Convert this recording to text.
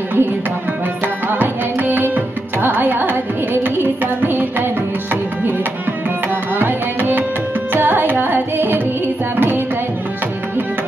Shriram ಸಹಾಯನೇ Chhaya Devi ಸಮೇತನೇ Shriram ಸಹಾಯನೇ Chhaya Devi ಸಮೇತನೇ. Shri.